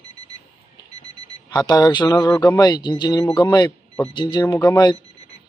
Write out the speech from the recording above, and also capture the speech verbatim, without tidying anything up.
Hatag ang solenoid gamay, jingjing nimo gamay. Pag jingjing mo gamay.